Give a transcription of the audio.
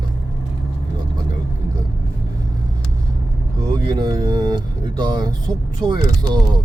이거 반열 인근. 거기는 일단 속초에서.